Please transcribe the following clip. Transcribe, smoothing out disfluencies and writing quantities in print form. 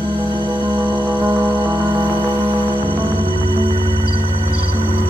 (no speech)